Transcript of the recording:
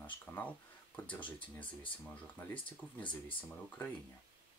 Наш канал, поддержите независимую журналистику в независимой Украине.